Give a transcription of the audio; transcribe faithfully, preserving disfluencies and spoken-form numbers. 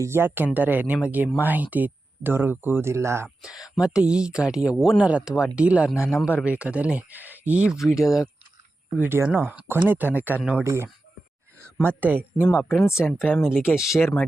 ಯಾಕೆಂದರೆ ನಿಮಗೆ ಮಾಹಿತಿ ದೊರಕುವುದಿಲ್ಲ. ಮತ್ತು ಈ ಗಾಡಿಯ ಓನರ್ ಅಥವಾ ಡೀಲರ್ನ ನಂಬರ್ ಬೇಕಾದಲ್ಲಿ ಈ ವಿಡಿಯೋದ ವಿಡಿಯೋನ ಕೊನೆ ತನಕ ನೋಡಿ ಮತ್ತು ನಿಮ್ಮ ಫ್ರೆಂಡ್ಸ್ ಆ್ಯಂಡ್ ಫ್ಯಾಮಿಲಿಗೆ ಶೇರ್ ಮಾಡಿ.